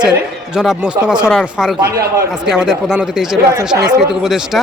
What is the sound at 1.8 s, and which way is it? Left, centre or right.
Speech, right.